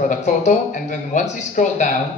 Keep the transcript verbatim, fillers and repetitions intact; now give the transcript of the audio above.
Product photo, and then once you scroll down,